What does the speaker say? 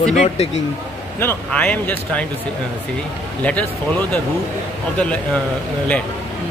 Not taking. No, I am just trying to say, let us follow the rule of the land.